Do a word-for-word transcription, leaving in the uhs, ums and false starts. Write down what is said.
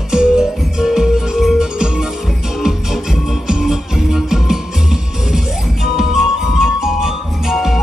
(no speech)